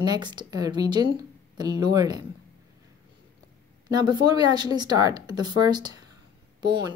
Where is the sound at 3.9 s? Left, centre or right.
Centre.